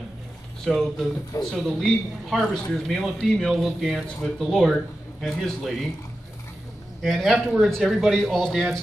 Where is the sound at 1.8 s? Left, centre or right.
Centre.